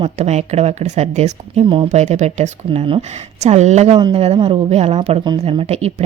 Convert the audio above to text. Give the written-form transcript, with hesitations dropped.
మొత్తం ఎక్కడక్కడ సర్దేసుకుని మోపు అయితే పెట్టేసుకున్నాను. చల్లగా ఉంది కదా, మా రూబీ అలా పడుకుంటుంది అనమాట. ఇప్పుడు.